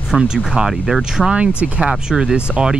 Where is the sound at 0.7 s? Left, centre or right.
Centre.